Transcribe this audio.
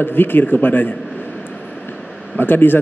zikir kepadanya. Maka di saat